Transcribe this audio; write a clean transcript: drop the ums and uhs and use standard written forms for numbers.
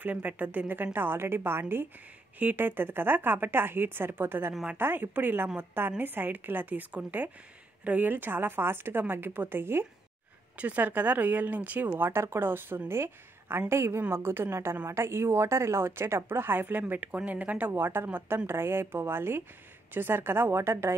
Flame పెట్టొద్దు, ఎందుకంటే already బాండి హీట్ అవుతుంది కదా, కాబట్టి ఆ హీట్ సరిపోతుంది అనమాట. ఇప్పుడు ఇలా మొత్తాన్ని సైడ్కి ఇలా తీసుకుంటే రొయ్యలు చాలా ఫాస్ట్గా మగ్గిపోతాయి. చూసారు కదా, రొయ్యల నుంచి వాటర్ కూడా వస్తుంది, అంటే ఇవి మగ్గుతున్నట్టు అనమాట. ఈ వాటర్ ఇలా వచ్చేటప్పుడు హై ఫ్లేమ్ పెట్టుకోండి, ఎందుకంటే వాటర్ మొత్తం డ్రై అయిపోవాలి. చూసారు కదా, వాటర్ డ్రై.